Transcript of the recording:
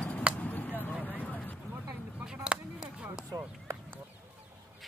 Good shot.